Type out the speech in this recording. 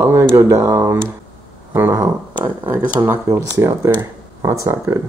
I'm going to go down. I don't know how, I guess I'm not going to be able to see out there. Well, that's not good.